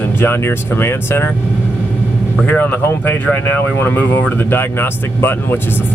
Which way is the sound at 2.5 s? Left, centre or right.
Left.